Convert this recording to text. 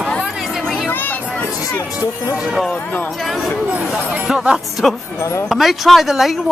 What is it with you? It's the same stuff, isn't it? Oh no. Not that stuff. I know. I may try the late one.